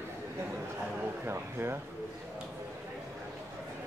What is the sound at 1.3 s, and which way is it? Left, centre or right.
Speech, right.